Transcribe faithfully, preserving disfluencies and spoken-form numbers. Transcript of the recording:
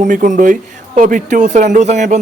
റൂമിൽ കൊണ്ടുപോയി. ഓ പിറ്റേ ദിവസം രണ്ട് ദിവസം കഴിഞ്ഞപ്പോൾ.